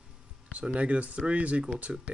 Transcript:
So negative 3 is equal to